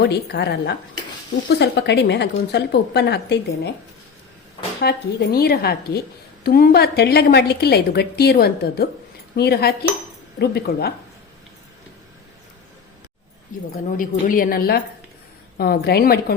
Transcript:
ನೋಡಿ, ಖಾರ ಅಲ್ಲ, ಉಪ್ಪು ಸ್ವಲ್ಪ ಕಡಿಮೆ, ಹಾಗೆ ಒಂದು ಸ್ವಲ್ಪ ಉಪ್ಪನ್ನು ಹಾಕ್ತಾ ಇದ್ದೇನೆ. ಹಾಕಿ ಈಗ ನೀರು ಹಾಕಿ, ತುಂಬ ತೆಳ್ಳಗೆ ಮಾಡಲಿಕ್ಕಿಲ್ಲ, ಇದು ಗಟ್ಟಿ ಇರುವಂಥದ್ದು. ನೀರು ಹಾಕಿ ರುಬ್ಬಿಕೊಳ್ಳುವ. ಇವಾಗ ನೋಡಿ, ಹುರುಳಿಯನ್ನೆಲ್ಲ ಗ್ರೈಂಡ್ ಮಾಡಿಕೊಂಡು.